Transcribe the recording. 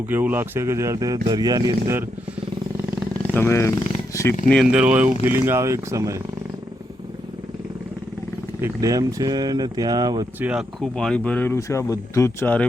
એવું લાગશે કે જ્યારે તે દરિયાની અંદર તમે શિપની અંદર હોય એવું ફિલિંગ આવે. એક સમયે એક ડેમ છે ને ત્યાં વચ્ચે આખું પાણી ભરેલું છે. આ બધું જ ચારે.